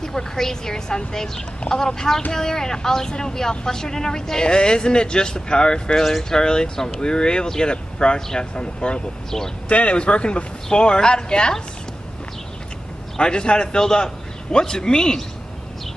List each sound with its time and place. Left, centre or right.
0.0 s speech: centre
6.0 s speech: centre
6.4 s a man's voice: centre
13.2 s a man's voice: left